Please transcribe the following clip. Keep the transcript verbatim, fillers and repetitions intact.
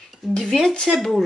Dwie cebule.